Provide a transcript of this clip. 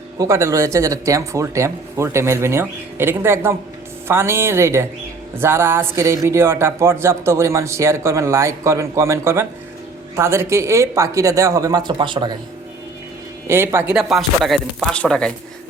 Cockatiel রয়েছে, যেটা tame, full tame, full tame albino। এটা কিন্তু একদম ফানি রেটে। যারা আজকের এই ভিডিওটা পর্যাপ্ত পরিমাণ শেয়ার করবেন, লাইক করবেন, কমেন্ট করবেন, তাদেরকে এই পাখিটা দেওয়া হবে মাত্র 500 টাকায়। এই পাখিটা 500 টাকায় দেবেন, 500 টাকায়।